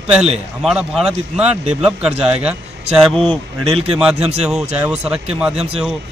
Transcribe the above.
पहले हमारा भारत इतना डेवलप कर जाएगा, चाहे वो रेल के माध्यम से हो, चाहे वो सड़क के माध्यम से हो।